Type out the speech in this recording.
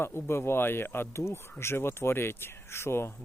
Убиває, а дух животворить, що.